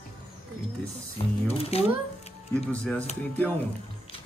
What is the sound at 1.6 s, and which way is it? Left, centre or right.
Speech, left.